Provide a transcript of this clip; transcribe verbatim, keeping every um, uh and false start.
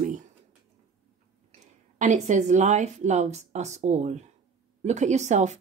Me. And it says, life loves us all. Look at yourself.